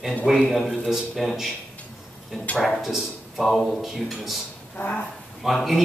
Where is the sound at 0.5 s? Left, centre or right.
Centre.